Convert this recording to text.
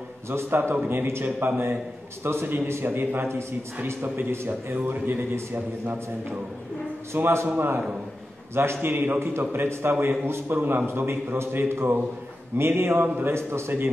Zostatok nevyčerpané 171 350 eur 91 centov. Suma sumárum, za 4 roky to predstavuje úsporu na mzdových prostriedkov 1 207